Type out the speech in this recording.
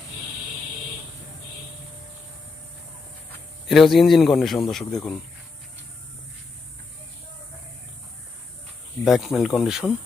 এটা হচ্ছে engine condition দর্শক দেখুন, ব্যাকমেল কন্ডিশন।